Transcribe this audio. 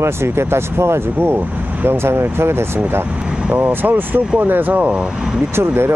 수 있겠다 싶어가지고 영상을 켜게 됐습니다. 서울 수도권에서 밑으로.